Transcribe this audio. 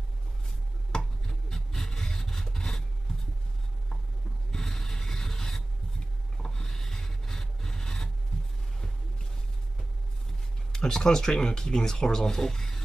I'm just concentrating on keeping this horizontal.